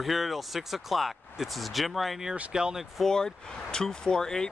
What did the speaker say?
We're here till 6 o'clock. It's Jim Rainier, Skalnek Ford, 248